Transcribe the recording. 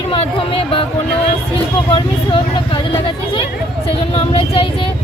মাধ্যমে বা কোনো শিল্পকর্মে সেভাবে আমরা কাজে লাগাতে চাই। সেই জন্য আমরা চাই যে।